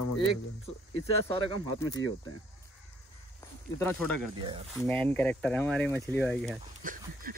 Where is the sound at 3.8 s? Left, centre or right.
Centre.